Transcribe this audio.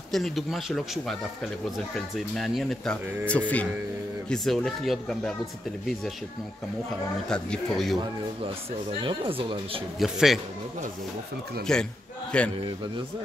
תן לי דוגמה שלא קשורה דווקא לרוזנפלד, זה מעניין את הצופים. כי זה הולך להיות גם בערוץ הטלוויזיה של תנועה כמוך ועמותת Give for You. מה אני אוהב לעשות? אני אוהב לעזור לאנשים. יפה. אני אוהב לעזור באופן כללי. כן, כן. ואני עוזר.